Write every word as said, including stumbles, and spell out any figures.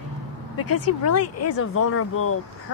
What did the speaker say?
Because he really is a vulnerable person.